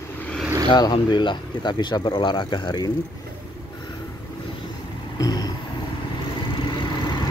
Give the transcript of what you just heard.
Alhamdulillah kita bisa berolahraga hari ini.